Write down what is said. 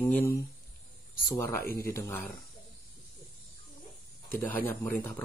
Ingin suara ini didengar. Tidak hanya pemerintah.